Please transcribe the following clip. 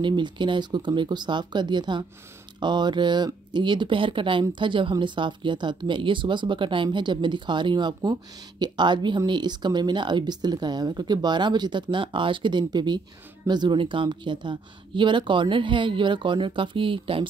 ने मिलके ना इसको कमरे को साफ़ कर दिया था। और ये दोपहर का टाइम था जब हमने साफ़ किया था। तो मैं ये सुबह सुबह का टाइम है जब मैं दिखा रही हूँ आपको कि आज भी हमने इस कमरे में ना अभी बिस्तर लगाया हुआ है, क्योंकि 12 बजे तक ना आज के दिन पे भी मज़दूरों ने काम किया था। ये वाला कॉर्नर है, ये वाला कॉर्नर काफ़ी टाइम।